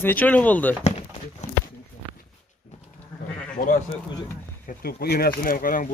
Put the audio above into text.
Necha oylik bo'ldi? Bolasi o'zi katta, enasini ham qarang.